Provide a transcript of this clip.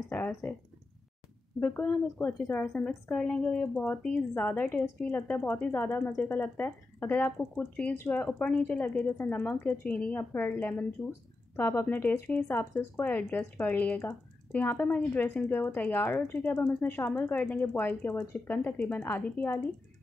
इस तरह से बिल्कुल हम इसको अच्छी तरह से मिक्स कर लेंगे और ये बहुत ही ज़्यादा टेस्टी लगता है, बहुत ही ज़्यादा मज़े का लगता है। अगर आपको कुछ चीज़ जो है ऊपर नीचे लगे, जैसे नमक या चीनी या फिर लेमन जूस, तो आप अपने टेस्ट के हिसाब से इसको एडजस्ट कर लीजिएगा। तो यहाँ पे हमारी ड्रेसिंग जो है वो तैयार हो चुकी है। अब हम इसमें शामिल कर देंगे बॉयल किया हुआ चिकन, तकरीबन आधी प्याली।